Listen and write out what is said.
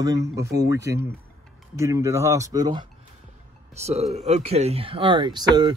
Him before we can get him to the hospital. So, okay, all right, so